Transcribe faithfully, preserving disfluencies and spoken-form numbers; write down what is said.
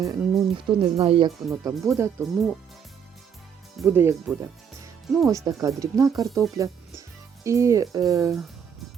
Ну, ніхто не знає, як воно там буде, тому буде як буде. Ну, ось така дрібна картопля. І е,